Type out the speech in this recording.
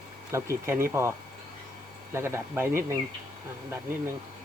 เรากรีดแค่นี้พอ แล้วก็ดัดใบนิดนึง ดัดนิดนึง